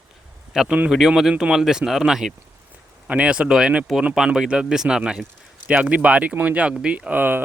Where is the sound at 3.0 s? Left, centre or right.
Right.